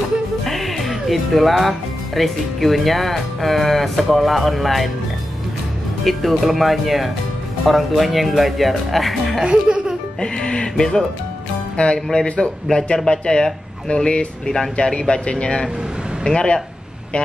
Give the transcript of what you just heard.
Itulah resikonya sekolah online. Itu kelemahannya, orang tuanya yang belajar. Besok, mulai besok belajar baca ya, nulis, dilancari bacanya. Dengar ya, yang